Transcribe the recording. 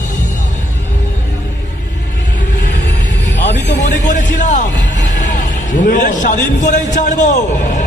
আমি তো মনে করেছিলাম এদের স্বাধীন করেই ছাড়বো।